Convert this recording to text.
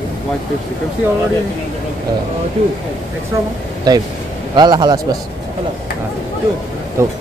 White Pepsi. Pepsi already. Two. Extra one. طيب. لا لا خلاص بس. خلاص. Two. Tuh.